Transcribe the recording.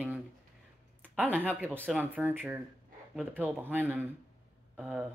I don't know how people sit on furniture with a pillow behind them.